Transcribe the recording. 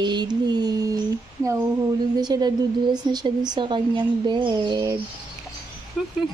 Bailey, nahuhulog na siya, nadudulas na siya dun sa kanyang bed.